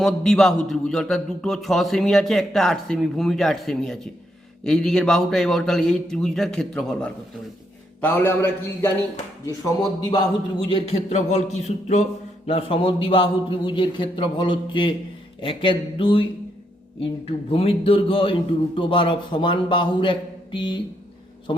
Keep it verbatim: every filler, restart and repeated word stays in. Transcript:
সমদ্বিবাহু ত্রিভুজ, অর্থাৎ দুটো ছ সেমি আছে, একটা আট সেমি, ভূমিটা আট সেমি আছে, এই দিকের বাহুটা এই বাহু, তাহলে এই ত্রিভুজটার ক্ষেত্রফল বার করতে বলেছে। তাহলে আমরা কি জানি যে সমদ্বিবাহু ত্রিভুজের ক্ষেত্রফল কি সূত্র? না, সমদ্বিবাহু ত্রিভুজের ক্ষেত্রফল হচ্ছে একের দুই ইন্টু ভূমির দৈর্ঘ্য into root over of সমান বাহুর একটি।